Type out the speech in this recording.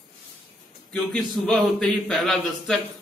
क्योंकि सुबह होते ही पहला दस्तक।